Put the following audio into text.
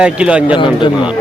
Kilo 5 എണ്ണം ഉണ്ട്.